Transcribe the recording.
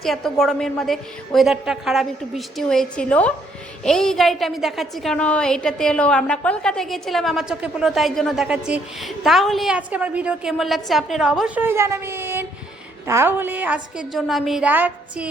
এত গরমের মধ্যে ওয়েদারটা খারাপ, একটু বৃষ্টি হয়েছিল। এই গাড়িটা আমি দেখাচ্ছি কেন, এইটাতে এলো আমরা কলকাতায় গিয়েছিলাম, আমার চোখে পড়লো, তাই জন্য দেখাচ্ছি। তাহলে আজকে আমার ভিডিও কেমন লাগছে আপনারা অবশ্যই জানাবেন। তাহলে আজকের জন্য আমি রাখছি।